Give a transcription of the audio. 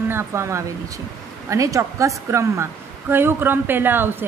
આપવામાં આવેલી છે અને ચોક્કસ ક્રમમાં કયો ક્રમ પહેલાં આવશે.